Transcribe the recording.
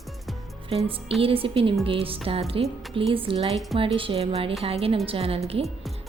Friends, ಈ recipe ನಿಮಗೆ ಇಷ್ಟ ಆದರೆ ಪ್ಲೀಸ್ ಲೈಕ್ ಮಾಡಿ, ಶೇರ್ ಮಾಡಿ, ಹಾಗೆ ನಮ್ಮ ಚಾನಲ್ಗೆ.